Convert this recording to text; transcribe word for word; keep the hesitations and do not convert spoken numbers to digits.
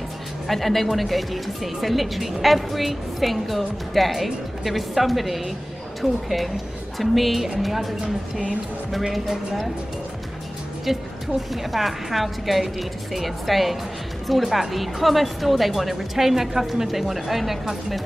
And, and they want to go D two C. So literally every single day, there is somebody talking to me and the others on the team, Maria's over there, just talking about how to go D two C and saying it's all about the e-commerce store, they want to retain their customers, they want to own their customers.